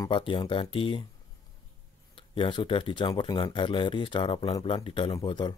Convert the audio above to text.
Yang tadi yang sudah dicampur dengan air leri secara pelan-pelan di dalam botol.